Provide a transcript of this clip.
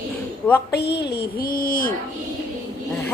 வகீலிஹி.